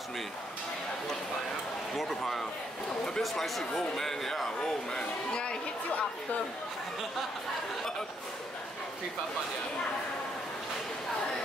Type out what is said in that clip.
Me. More papaya. More papaya. A bit spicy. Whoa, man. Yeah. Whoa, man. Yeah, it hits you after. Creep up on you.